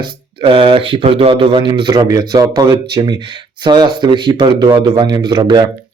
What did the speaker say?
hiperdoładowaniem zrobię? Co? Powiedzcie mi, co ja z tym hiperdoładowaniem zrobię?